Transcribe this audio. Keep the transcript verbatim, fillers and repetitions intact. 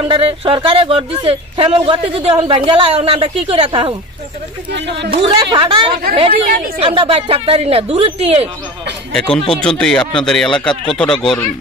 আমরা সরকারে ঘর দিছে, সেমন ঘরটি যদি এখন ভেঙ্গেলা, এখন আমরা কি করে থাকুম? দূরে ভাড়া হেডি আমরা বাইর থাকতারি না, দূরে টিয়ে। এখন পর্যন্ত আপনাদের এলাকাত কতটা ঘর?